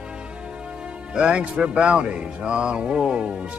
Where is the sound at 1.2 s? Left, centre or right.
Centre.